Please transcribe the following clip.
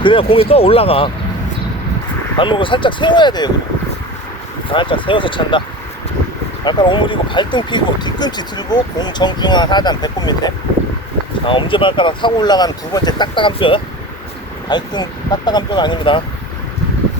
그래야 공이 떠 올라가. 발목을 살짝 세워야 돼요. 그리고 살짝 세워서 찬다. 발가락 오므리고 발등 펴고 뒤꿈치 들고 공 정중앙 하단 배꼽 밑에. 자, 엄지발가락 타고 올라가는 두 번째 딱딱한 뼈. 발등 딱딱한 뼈가 아닙니다.